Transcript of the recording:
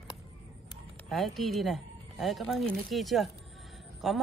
Đấy, ki đi này. Đấy, các bác nhìn thấy ki chưa? Có.